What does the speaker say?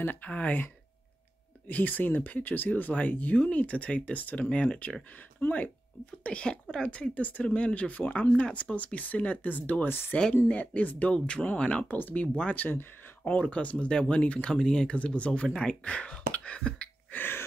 He seen the pictures, he was like, you need to take this to the manager. I'm like, what the heck would I take this to the manager for? I'm not supposed to be sitting at this door drawing. I'm supposed to be watching all the customers that wasn't even coming in because it was overnight, girl.